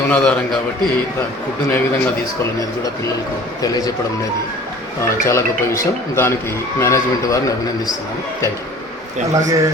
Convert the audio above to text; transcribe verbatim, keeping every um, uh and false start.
జీవనాధారం కాబట్టి ఫుడ్ని ఏ విధంగా తీసుకోవాలనేది కూడా పిల్లలకు తెలియజెప్పడం అనేది ఆ, చాలా గొప్ప విషయం. దానికి మేనేజ్మెంట్ వారిని అభినందిస్తున్నాను. Thank you. అలాగే.